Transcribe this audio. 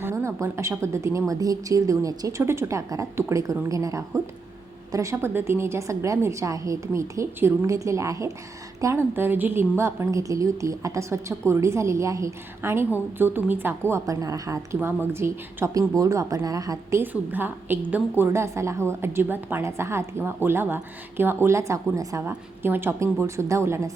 म्हणून आपण अशा पद्धतीने मध्ये एक चीर देऊन याचे छोटे छोट्या आकारात तुकडे करून घेणार आहोत. तर अशा पद्धतीने ज्या सगळ्या मिरच्या आहेत मी इथे चिरून घेतलेल्या आहेत. त्यानंतर जी लिंब आपण घेतलेली होती आता स्वच्छ कोरडी झालेली आहे. आणि हो, जो तुम्ही चाकू वापरणार आहात किंवा मग जे चॉपिंग बोर्ड वापरणार आहात ते सुद्धा एकदम कोरडं असायला हवं. अजिबात पाण्याचा हात किंवा ओलावा किंवा ओला चाकू नसावा किंवा चॉपिंग बोर्डसुद्धा ओला नसावा.